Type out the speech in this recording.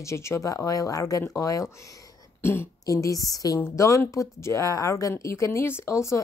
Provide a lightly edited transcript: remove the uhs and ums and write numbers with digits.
Jojoba oil, argan oil in this thing. Don't put argan. You can use also